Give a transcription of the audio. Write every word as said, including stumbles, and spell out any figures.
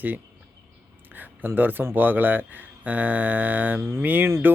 இந்த வருஷம் போகலை. மீண்டும்.